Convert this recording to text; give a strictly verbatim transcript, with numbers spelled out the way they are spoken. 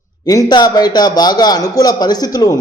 ఇంటా బయట బాగా అనుకూల పరిస్థితులు.